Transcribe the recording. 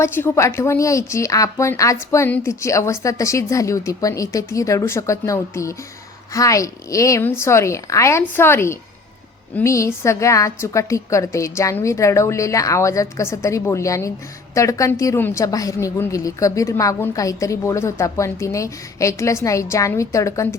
ची खूप आठवण यायची. आज पण तिची अवस्था तशीच झाली होती, पण इथे ती रडू शकत नव्हती. I am sorry, I am sorry. मी सगळ्या चुका ठीक करते. जान्हवी रडवलेल्या आवाजात कसंतरी बोलली आणि तडकन ती रूमच्या बाहेर निघून गेली. कबीर मागून काहीतरी बोलत होता, पण तिने ऐकलंच नाही. जान्हवी तडकन.